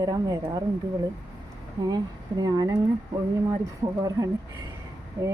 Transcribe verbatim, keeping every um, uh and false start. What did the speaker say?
വരാൻ വരാറുണ്ട് ഇവള്. ഏ പിന്നെ ഞാനങ്ങ് ഒഴിഞ്ഞു മാറി പോകാറാണ്.